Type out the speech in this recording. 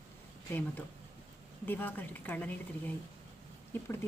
ప్రేమతో. దివాకరుడికి కళ్ళనీళ్ళు తిరిగాయి. ఇప్పుడు.